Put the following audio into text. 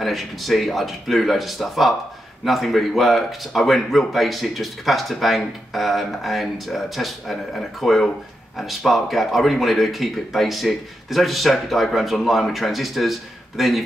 And as you can see, I just blew loads of stuff up. Nothing really worked. I went real basic, just a capacitor bank and a coil and a spark gap. I really wanted to keep it basic. There's loads of circuit diagrams online with transistors, but then you've